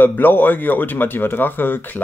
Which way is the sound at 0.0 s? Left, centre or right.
Left.